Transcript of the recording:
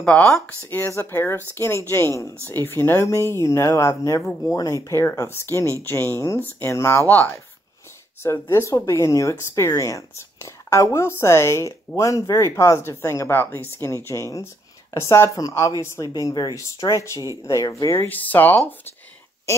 The box is a pair of skinny jeans. If you know me, you know I've never worn a pair of skinny jeans in my life. So this will be a new experience. I will say one very positive thing about these skinny jeans. Aside from obviously being very stretchy, they are very soft.